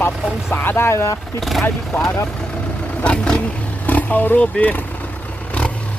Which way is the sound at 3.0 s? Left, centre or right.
Centre.